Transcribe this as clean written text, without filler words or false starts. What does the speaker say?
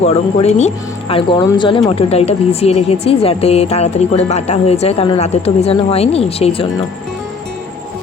গরম করে নিই, আর গরম জলে মটর ডালটা ভিজিয়ে রেখেছি যাতে তাড়াতাড়ি করে বাটা হয়ে যায়, কারণ রাতে তো ভেজানো হয়নি সেই জন্য।